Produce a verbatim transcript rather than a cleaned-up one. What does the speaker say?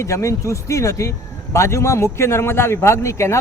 જમીન ચૂસતી નથી. બાજુમાં મુખ્ય નર્મદા વિભાગની કેનાલ.